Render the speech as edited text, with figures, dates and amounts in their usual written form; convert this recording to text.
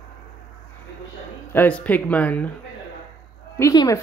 As Pigman. Me came.